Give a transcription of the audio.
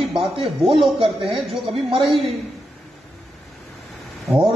बातें वो लोग करते हैं जो कभी मरे ही नहीं। और।